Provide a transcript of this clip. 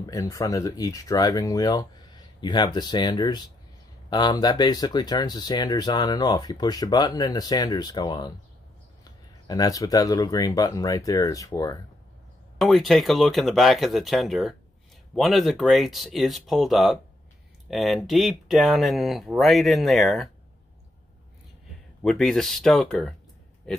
In front of each driving wheel, you have the sanders. That basically turns the sanders on and off. You push the button and the sanders go on. And that's what that little green button right there is for. Now we take a look in the back of the tender. One of the grates is pulled up, and deep down in right in there would be the stoker.